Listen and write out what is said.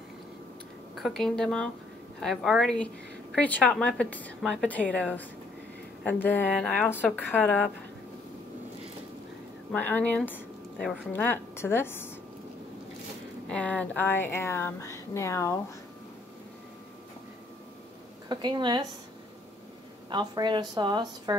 Cooking demo. I've already pre-chopped my potatoes, and then I also cut up my onions. They were from that to this. And I am now cooking this Alfredo sauce.